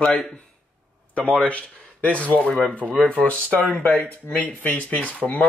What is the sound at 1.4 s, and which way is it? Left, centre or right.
Speech, left.